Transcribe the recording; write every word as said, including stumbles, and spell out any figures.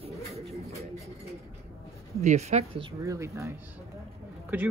The effect is really nice. Could you